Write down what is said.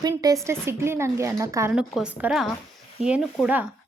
ಉಪ್ಪಿನ ಟೇಸ್ಟೇ ಸಿಗಲಿ ನನಗೆ ಅನ್ನೋ ಕಾರಣಕ್ಕೋಸ್ಕರ ಏನು ಕೂಡ.